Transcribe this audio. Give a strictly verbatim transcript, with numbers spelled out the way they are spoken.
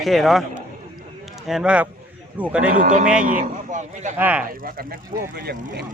เคเนาะ เห็นว่าครับ ลูกก็ได้ลูกตัวแม่อีก อ่า ว่ากันแม่นพวกไปอย่างนี้